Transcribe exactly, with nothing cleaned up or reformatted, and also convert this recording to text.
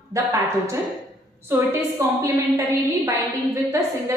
The pathogen. So it is complementarily binding with the single